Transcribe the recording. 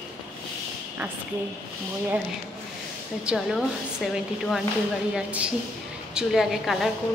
আজকে হয়ে যাবে। তো চলো 72 আন্টির বাড়ি যাচ্ছি, চুলে আগে কালার করব।